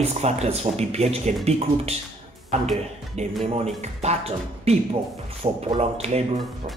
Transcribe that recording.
Risk factors for PPH can be grouped under the mnemonic pattern: PPOP for prolonged labor,